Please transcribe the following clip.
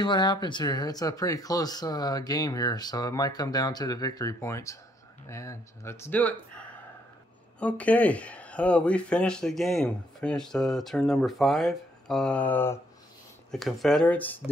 See what happens here. It's a pretty close game here, so it might come down to the victory points. And let's do it. Okay, we finished the game. Finished turn number 5. The Confederates.